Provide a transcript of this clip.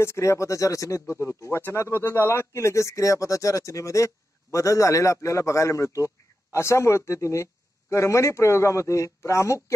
क्रियापदाच्या रचनेत बदल होतो. वचनात बदल झाला की लगेच क्रियापदाच्या रचनेमध्ये बदल झालेला आपल्याला बघायला मिळतो. अशा पद्धतीने कर्मणी प्रयोगामध्ये प्रामुख्याने.